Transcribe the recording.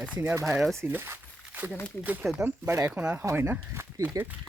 Senior ভাইরাও ছিল, সেখানে cricket খেলতাম, বাট এখন আর হয় না ক্রিকেট।